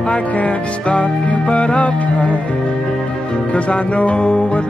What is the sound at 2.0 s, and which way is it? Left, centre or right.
Music, left.